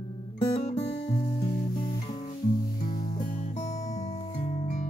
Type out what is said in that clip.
(no speech)